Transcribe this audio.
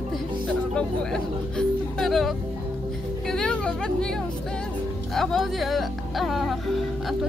Pero no puedo. Pero que Dios los bendiga a ustedes, a vos y a tu